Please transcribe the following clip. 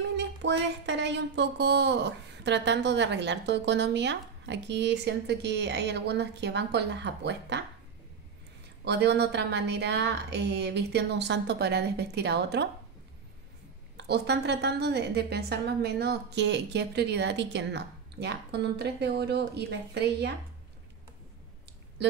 Géminis puede estar ahí un poco tratando de arreglar tu economía. Aquí siento que hay algunos que van con las apuestas o de una u otra manera vistiendo un santo para desvestir a otro. O están tratando de pensar más o menos qué es prioridad y qué no, ¿ya? Con un 3 de oro y la estrella, lo